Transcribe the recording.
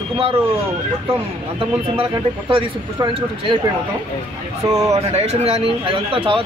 సుకుమార్ మొత్తం అంతకుముందు సినిమాల కంటే కొత్తగా తీసి పుష్ప నుంచి కొంచెం చేంజ్ అయిపోయింది మొత్తం. సో ఆయన డైరెక్షన్ కానీ అదంతా చాలా.